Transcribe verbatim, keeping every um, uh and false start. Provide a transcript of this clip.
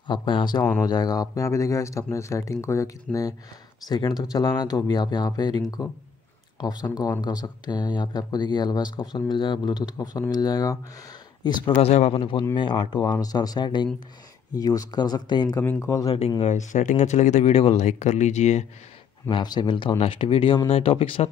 आपका यहाँ से ऑन हो जाएगा। आपको यहाँ पे देखिए अपने सेटिंग को या कितने सेकंड तक चलाना है तो भी आप यहाँ पे रिंग को ऑप्शन को ऑन कर सकते हैं। यहाँ पे आपको देखिए एल वॉइस का ऑप्शन मिल जाएगा, ब्लूटूथ का ऑप्शन मिल जाएगा। इस प्रकार से आप अपने फ़ोन में auto answer setting use कर सकते हैं, incoming call setting. Guys setting अच्छी लगी तो वीडियो को लाइक कर लीजिए। मैं आपसे मिलता हूँ नेक्स्ट वीडियो में नए टॉपिक के साथ।